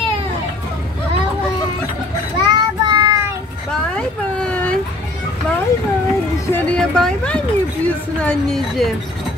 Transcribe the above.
Bye bye. Bye bye. Bye bye. Dışarıya bye bye mi yapıyorsun anneciğim?